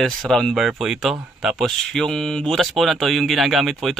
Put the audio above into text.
Round bar po ito. Tapos yung butas po na to, yung ginagamit po ito.